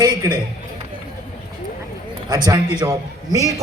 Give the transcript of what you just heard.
इकडे. अच्छा, आणखी जॉब मी.